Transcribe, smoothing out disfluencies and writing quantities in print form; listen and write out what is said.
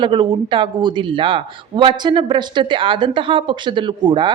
ಉಂಟಾಗುವುದಿಲ್ಲ. ವಚನ ಭ್ರಷ್ಟತೆ ಆದಂತಹ ಪಕ್ಷದಲ್ಲೂ ಕೂಡ.